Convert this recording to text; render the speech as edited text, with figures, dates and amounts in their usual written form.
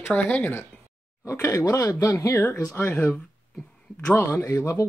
Try hanging it. Okay, what I have done here is I have drawn a level